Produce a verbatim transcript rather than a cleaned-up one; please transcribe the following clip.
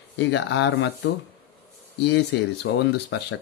ಈಗ ಆರ್ ಮತ್ತು ಎ ಸೇರಿಸುವ ಒಂದು ಸ್ಪರ್ಶಕ.